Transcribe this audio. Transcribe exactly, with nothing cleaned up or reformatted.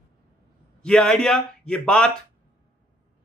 ये आइडिया, ये बात।